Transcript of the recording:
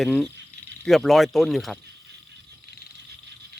เป็นเกือบ100ต้นอยู่ครับ